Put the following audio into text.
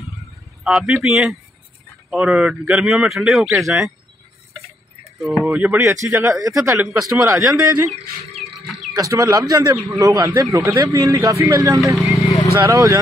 आप भी पिएँ और गर्मियों में ठंडे होके जाएं। तो ये बड़ी अच्छी जगह। ਇੱਥੇ ਤੁਹਾਡੇ ਕੋਲ ਕਸਟਮਰ ਆ ਜਾਂਦੇ ਆ ਜੀ? ਕਸਟਮਰ ਲੱਭ ਜਾਂਦੇ, ਲੋਕ ਆਉਂਦੇ, ਰੁਕਦੇ ਪੀਣ ਲਈ, ਕਾਫੀ ਮਿਲ ਜਾਂਦੇ, ਗੁਜ਼ਾਰਾ ਹੋ ਜਾਂਦਾ।